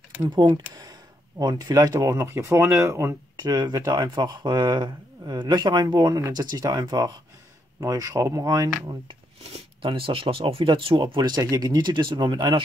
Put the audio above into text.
Einen Punkt. Und vielleicht aber auch noch hier vorne und werde da einfach Löcher reinbohren und dann setze ich da einfach neue Schrauben rein und dann ist das Schloss auch wieder zu, obwohl es ja hier genietet ist und nur mit einer